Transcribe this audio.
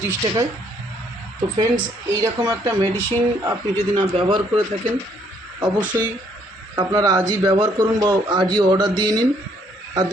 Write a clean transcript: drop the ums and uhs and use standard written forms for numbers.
30 টাকায়। তো ফ্রেন্ডস, এইরকম একটা মেডিসিন আপনি যদি না ব্যবহার করে থাকেন, অবশ্যই আপনারা আজই ব্যবহার করুন বা আজই অর্ডার দিয়ে নিন। আর।